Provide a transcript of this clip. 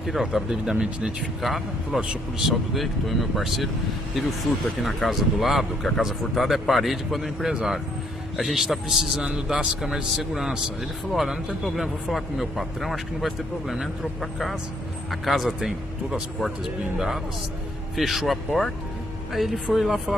Ela estava devidamente identificada, falou: olha, sou policial do DEIC, estou eu e meu parceiro. Teve o furto aqui na casa do lado, que a casa furtada é parede quando é empresário. A gente está precisando das câmeras de segurança. Ele falou: olha, não tem problema, vou falar com o meu patrão, acho que não vai ter problema. Entrou para casa, a casa tem todas as portas blindadas, fechou a porta, aí ele foi lá falar.